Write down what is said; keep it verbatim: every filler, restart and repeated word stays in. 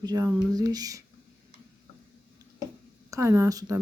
Yapacağımız iş kaynar suda.